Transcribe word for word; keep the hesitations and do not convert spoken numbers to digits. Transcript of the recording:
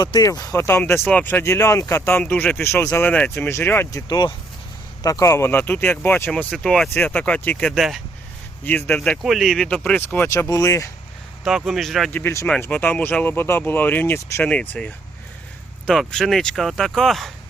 Отив, отам, де слабша ділянка, там дуже пішов зеленець у міжрядді, то така вона. Тут, як бачимо, ситуація така тільки де їздив, де колії від оприскувача були. Так у міжрядді більш-менш, бо там уже лобода була у рівні з пшеницею. Так, пшеничка отака.